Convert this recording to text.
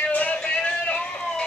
Laughing at all.